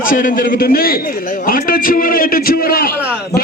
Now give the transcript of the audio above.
చేయడం జరుగుతుంది. అటు చివర ఇటు చివర.